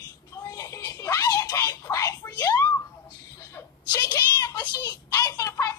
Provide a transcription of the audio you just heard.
Raya can't pray for you. She can, but she ain't finna pray.